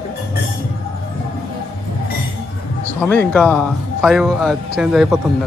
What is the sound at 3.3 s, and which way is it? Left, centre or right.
Speech, centre.